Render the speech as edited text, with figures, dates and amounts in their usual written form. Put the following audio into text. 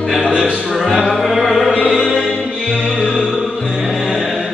That lives forever in you.